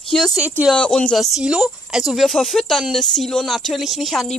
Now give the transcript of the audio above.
Hier seht ihr unser Silo. Also wir verfüttern das Silo natürlich nicht an die